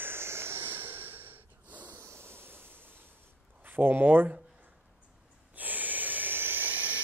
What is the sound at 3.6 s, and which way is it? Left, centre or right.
Speech, right.